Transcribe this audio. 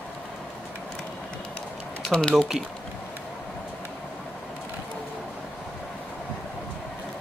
It's on Loki.